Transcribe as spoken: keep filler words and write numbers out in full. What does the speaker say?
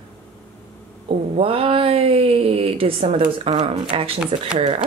Why did some of those um, actions occur? I